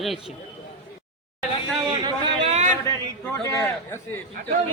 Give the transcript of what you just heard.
80. 78.